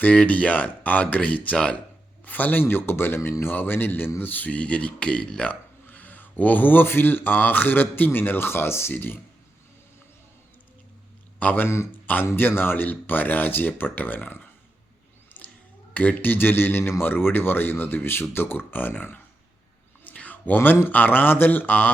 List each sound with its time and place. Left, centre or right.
0.0 s speech: left
5.9 s speech: left
11.3 s a man's voice: left
15.3 s a sound: left
16.0 s speech: left
20.1 s a sound: left
20.8 s speech: left